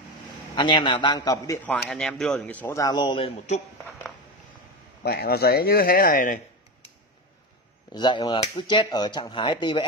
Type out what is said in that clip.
Anh em nào đang cầm cái điện thoại anh em đưa những cái số Zalo lên một chút. Mẹ nó giấy như thế này này. Dậy mà cứ chết ở trạng thái TBS.